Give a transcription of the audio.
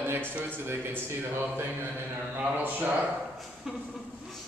Next to it so they can see the whole thing in our model shot.